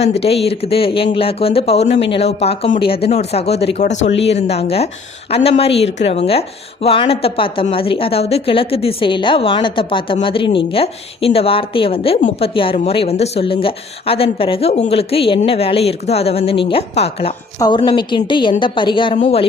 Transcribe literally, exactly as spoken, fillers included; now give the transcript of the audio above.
வந்துட்டே இருக்குது, எங்களுக்கு வந்து பௌர்ணமி நிலவு பார்க்க முடியாதுன்னு ஒரு சகோதரி கூட சொல்லியிருந்தாங்க. அந்த மாதிரி இருக்கிறவங்க வானத்தை பார்த்த மாதிரி, அதாவது கிழக்கு திசையில் வானத்தை பார்த்த மாதிரி நீங்கள் இந்த வார்த்தையை வந்து முப்பத்தி ஆறு முறை வந்து சொல்லுங்கள். அதன் பிறகு உங்களுக்கு என்ன வேலை இருக்குதோ அதை வந்து நீங்கள் பார்க்கலாம். பௌர்ணமிக்குன்ட்டு எந்த பரிகாரமும் வழி.